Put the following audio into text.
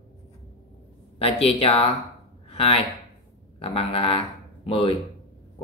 Ta chia cho 2 là bằng là 10.